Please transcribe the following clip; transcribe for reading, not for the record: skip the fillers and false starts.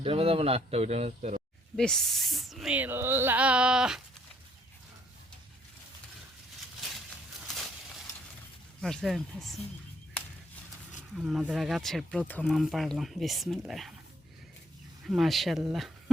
এটার মধ্যে আবার আটটা, ওইটার মধ্যে 13। বিসমিল্লাহ। পারছেন? আমাদের গাছের প্রথম আম পারলাম। বিসমিল্লাহ, মাশাল্লাহ।